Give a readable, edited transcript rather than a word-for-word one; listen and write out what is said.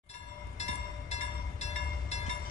(no speech)